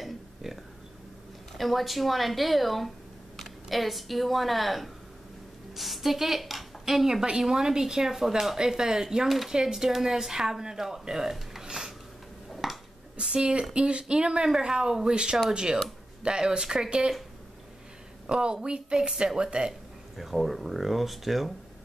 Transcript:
Yeah. And what you want to do is you want to stick it in here, but you want to be careful though. If a younger kid's doing this, have an adult do it. See, you remember how we showed you that it was crooked? Well, we fixed it with it. Okay, hold it real still.